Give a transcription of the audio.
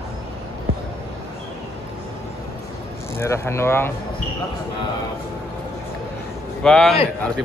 Penyerahan uang. Bang. Harus.